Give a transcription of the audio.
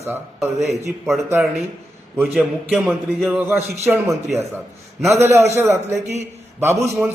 आसा. हेची पडताळणी गोंयचे मुख्यमंत्री जे आसा, शिक्षण मंत्री आसात. नाजाल्यार अशें जातलें की बाबूश.